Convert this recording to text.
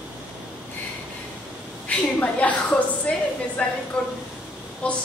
Y María José me sale con.